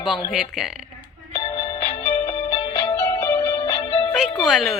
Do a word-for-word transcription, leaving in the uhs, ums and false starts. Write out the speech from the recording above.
บองเพชรค่ะ ไม่กลัวเลย